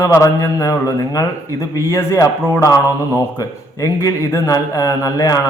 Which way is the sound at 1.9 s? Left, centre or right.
Left.